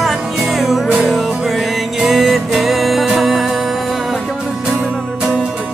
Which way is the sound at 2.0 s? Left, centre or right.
Centre.